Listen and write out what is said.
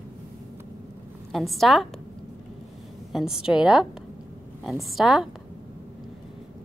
And stop, and straight up, and stop.